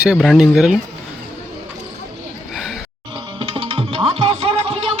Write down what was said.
છે બ્રાન્ડિંગ કરેલું. આ તો સોરઠિયા.